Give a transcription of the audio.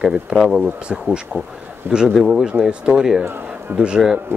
Відправили в психушку. Дуже дивовижна історія, дуже.